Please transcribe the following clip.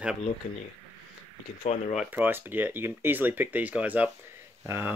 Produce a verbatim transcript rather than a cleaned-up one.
Have a look and you, you can find the right price. But yeah, you can easily pick these guys up. Um,